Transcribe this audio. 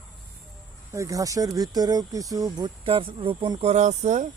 এই ঘাসের ভিতরেও কিছু ভুট্টার রোপণ করা আছে।